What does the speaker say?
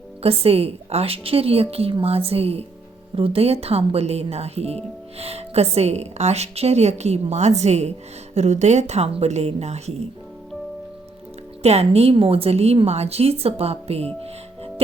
कसे आश्चर्य की माझे हृदय थांबले नाही, कसे आश्चर्य की माझे हृदय थांबले नाही. त्यांनी मोजली माझीच पापे.